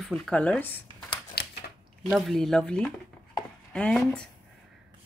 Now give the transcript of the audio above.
Beautiful colors, lovely, lovely. And